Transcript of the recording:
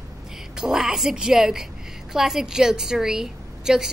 Classic joke. Classic jokestery.